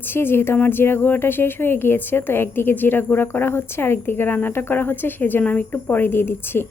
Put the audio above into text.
যেহেতু আমার জিরা গুঁড়াটা শেষ হয়ে গিয়েছে, তো একদিকে জিরা গুঁড়া করা হচ্ছে আরেকদিকে রান্নাটা করা হচ্ছে, সেজন্য আমি একটু পরে দিয়ে দিচ্ছি।